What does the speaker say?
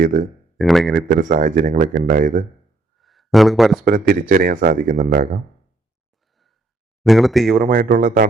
നിങ്ങളെങ്ങനെ ഇത്തരം സാഹചര്യങ്ങളൊക്കെ ഉണ്ടായത്, നിങ്ങൾക്ക് പരസ്പരം തിരിച്ചറിയാൻ സാധിക്കുന്നുണ്ടാകാം. നിങ്ങൾ തീവ്രമായിട്ടുള്ള